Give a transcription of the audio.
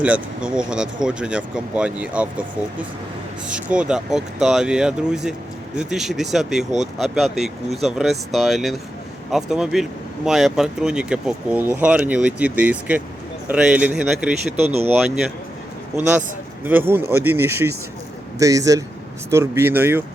Огляд нового надходження в компанії Автофокус. Шкода Октавія, друзі. 2010 год, А5 кузов, рестайлінг. Автомобіль має парктроніки по колу, гарні литі диски, рейлінги на криші, тонування. У нас двигун 1,6 дизель з турбіною.